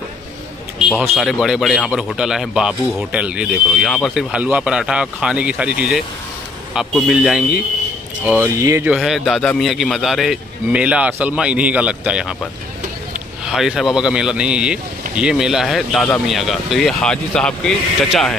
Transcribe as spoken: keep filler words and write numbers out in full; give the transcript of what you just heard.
बहुत सारे बड़े बड़े यहाँ पर होटल आए हैं, बाबू होटल, ये देख लो। यहाँ पर सिर्फ हलवा पराठा खाने की सारी चीज़ें आपको मिल जाएंगी। और ये जो है दादा मियाँ की मज़ार है, मेला असल में इन्हीं का लगता है यहाँ पर, हाजी साहब बाबा का मेला नहीं है ये, ये मेला है दादा मियाँ का। तो ये हाजी साहब के चचा हैं।